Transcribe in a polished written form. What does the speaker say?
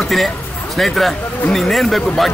ಸ್ನೇಹಿತರೆ, ಇನ್ನೇನು ಬೇಕು ಭಾಗ್ಯ.